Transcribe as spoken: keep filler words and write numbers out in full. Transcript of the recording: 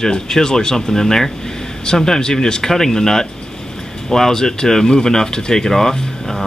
A chisel or something in there. Sometimes even just cutting the nut allows it to move enough to take it off. Um,